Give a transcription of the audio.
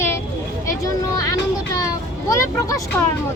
এর জন্য আনন্দটা বলে প্রকাশ করার মতো।